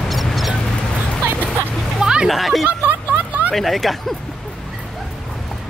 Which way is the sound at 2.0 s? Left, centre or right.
Centre.